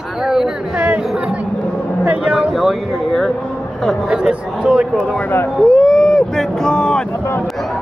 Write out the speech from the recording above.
Hey. Hey, yo. Yelling in your ear. It's totally cool. Don't worry about it. Woo! VidCon!